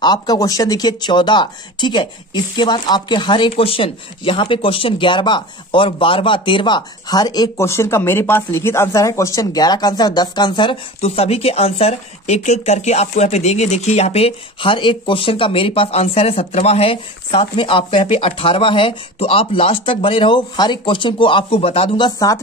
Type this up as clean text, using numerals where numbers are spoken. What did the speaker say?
आपका क्वेश्चन देखिए 14, ठीक है। इसके बाद आपके हर एक क्वेश्चन, यहाँ पे क्वेश्चन 11वां और 12वां 13वां, हर एक क्वेश्चन का मेरे पास लिखित आंसर है। क्वेश्चन 11 का आंसर, 10 का आंसर, तो सभी के आंसर एक एक करके आपको यहाँ पे देंगे। देखिए यहाँ पे हर एक क्वेश्चन का मेरे पास आंसर है, 17वां है, साथ में आपका यहाँ पे 18वां है। तो आप लास्ट तक बने रहो, हर एक क्वेश्चन को आपको बता दूंगा। साथ।